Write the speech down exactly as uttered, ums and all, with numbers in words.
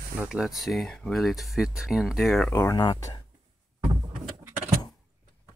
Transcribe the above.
But let's see, will it fit in there or not.